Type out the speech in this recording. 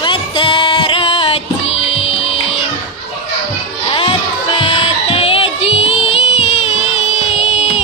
والتراجيم. أتفتيجي.